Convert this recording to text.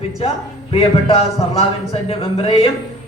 പ്രിയപ്പെട്ട സർള വിൻസെന്റ് മെമ്പറെയും.